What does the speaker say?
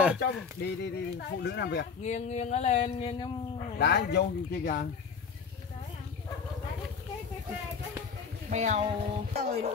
Đi đi đi, phụ nữ làm việc. Nghiêng nghiêng nó lên, nghiêng nó. Đấy, vô kia kìa. Bèo.